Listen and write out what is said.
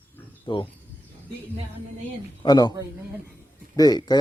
Ito. Di na ano na yan. Ano? Okay na yan. Di, kaya.